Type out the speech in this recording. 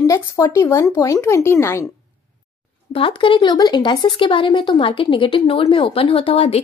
Index 41.29। बात करें global indices के बारे में तो market negative note में ओपन होता हुआ दिख।